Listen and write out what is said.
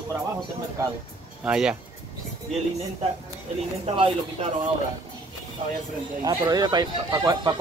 Por abajo está el mercado. Ah, ya. Y el INEM va y lo quitaron ahora. Estaba ahí al frente ahí. Ah, pero para.